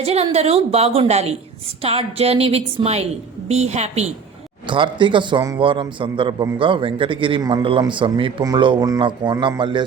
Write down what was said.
ప్రజలందరూ బాగుండాలి. Start journey with smile. Be happy. Karthika సోమవారం సందర్భంగా వెంకటగిరి మండలం సమీపంలో ఉన్న కోనమల్లేశ్వర.